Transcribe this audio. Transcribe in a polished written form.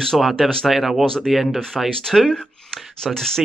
Saw how devastated I was at the end of phase 2. So to see